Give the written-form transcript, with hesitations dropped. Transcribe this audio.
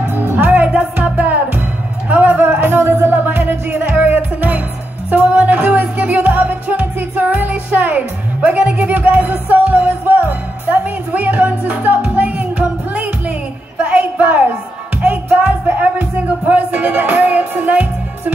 All right, that's not bad. However, I know there's a lot more energy in the area tonight. So what we want to do is give you the opportunity to really shine. We're going to give you guys a solo as well. That means we are going to stop playing completely for 8 bars. 8 bars for every single person in the area tonight. To